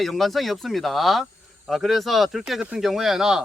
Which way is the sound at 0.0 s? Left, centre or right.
Centre.